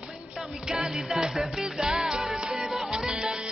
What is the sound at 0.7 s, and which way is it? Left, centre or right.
A man's voice, centre.